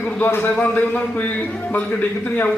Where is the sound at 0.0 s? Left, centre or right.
Left.